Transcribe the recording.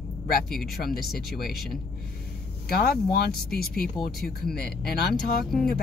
Refuge from this situation. God wants these people to commit, and I'm talking about